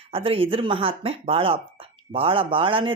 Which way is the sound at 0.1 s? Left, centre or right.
Right.